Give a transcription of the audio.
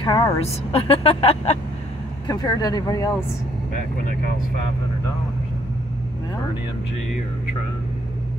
Cars compared to anybody else. Back when they cost $500 for an MG or a Triumph.